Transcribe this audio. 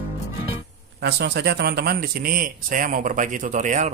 Langsung saja teman-teman, di sini saya mau berbagi tutorial.